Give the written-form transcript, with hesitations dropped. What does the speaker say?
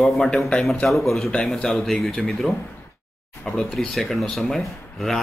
જવાબ માટે હું ટાઈમર ચાલુ કરું છું. ટાઈમર ચાલુ થઈ ગયું છે મિત્રો. આપણો 30 સેકન્ડનો સમય.